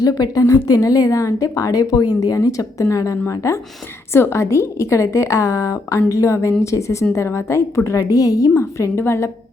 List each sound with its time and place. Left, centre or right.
0.0 s a woman's voice: left
7.9 s a woman's voice: left
8.5 s a woman's voice: left